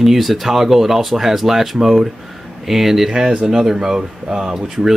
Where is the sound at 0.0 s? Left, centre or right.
Centre.